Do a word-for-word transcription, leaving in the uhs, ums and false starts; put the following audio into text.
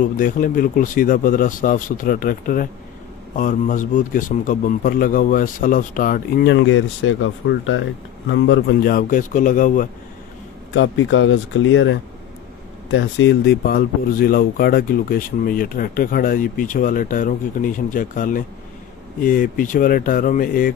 देख लें, बिल्कुल सीधा पदरा साफ़ सुथरा ट्रैक्टर है और मजबूत किस्म का बम्पर लगा हुआ है। Self start, engine gear हिस्से का full tight, number Punjab का इसको लगा हुआ है, कापी कागज़ क्लियर है। तहसील दीपालपुर, ज़िला उकाड़ा की लोकेशन में ये ट्रैक्टर खड़ा है। ये पीछे वाले टायरों की कंडीशन चेक कर लें। ये पीछे वाले टायरों में एक।